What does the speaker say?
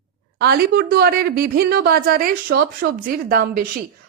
আলিপুরদুয়ারের বিভিন্ন বাজারে সব সবজির দাম বেশি।